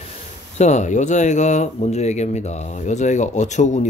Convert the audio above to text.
자, 여자애가 먼저 얘기합니다. 여자애가 어처구니.